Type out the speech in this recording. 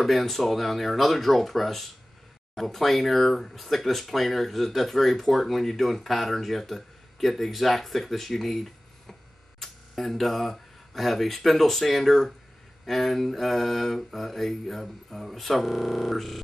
Bandsaw down there, another drill press, I have a planer, thickness planer, because that's very important when you're doing patterns. You have to get the exact thickness you need. And I have a spindle sander and several.